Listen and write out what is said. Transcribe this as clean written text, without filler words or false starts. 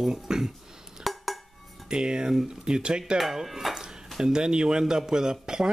And you take that out, and then you end up with a